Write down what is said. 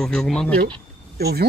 Eu vi alguma nota. Eu vi um.